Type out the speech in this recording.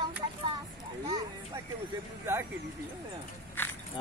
Mas que você mudar aquele dia, né?